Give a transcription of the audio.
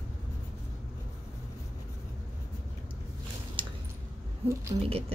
Let me get